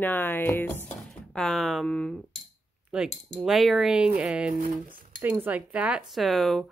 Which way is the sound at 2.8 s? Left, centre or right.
Centre.